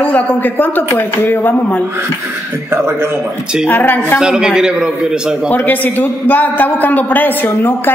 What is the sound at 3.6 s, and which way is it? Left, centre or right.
Speech, left.